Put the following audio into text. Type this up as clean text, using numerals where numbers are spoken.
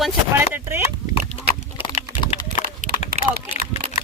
ಒಂದ್ ಚಪ್ಪಾಳೆ ತಟ್ರಿ. ಓಕೆ.